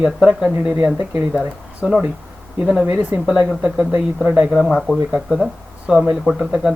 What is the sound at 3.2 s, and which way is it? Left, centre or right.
Speech, centre.